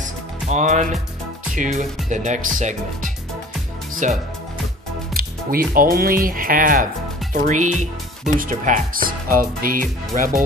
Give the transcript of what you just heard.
On to the next segment. So, we only have 3 booster packs of the Rebel.